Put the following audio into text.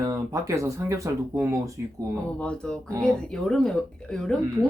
밖에서 삼겹살도 구워 먹을 수 있고. 어, 맞아. 그게 여름에 여름? 음.